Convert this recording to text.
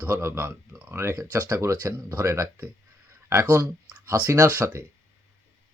অনেক চেষ্টা করেছেন ধরে রাখতে। এখন হাসিনার সাথে।